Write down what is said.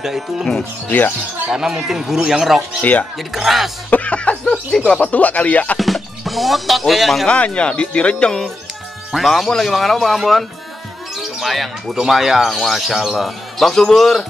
Itu lembut. Iya. Karena mungkin guru yang rock. Iya. Jadi keras. Ini kelapa tua kali ya. Penuh otot Oh, kayaknya. Makanya direjeng. Bang Ambon lagi makan apa, Bang Ambon? Putu mayang. Putu mayang, Masya Allah. Bang Subur.